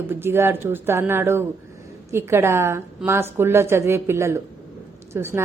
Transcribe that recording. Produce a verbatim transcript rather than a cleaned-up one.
బుజ్జిగాడు చూస్తున్నాడు. ఇక్కడ మా స్కూల్లో చదివే పిల్లలు చూసిన.